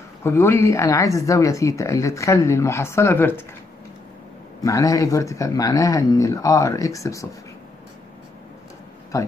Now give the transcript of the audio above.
هو بيقول لي أنا عايز الزاوية ثيتا اللي تخلي المحصلة vertical. معناها إيه vertical؟ معناها ان ال R X بصفر. طيب.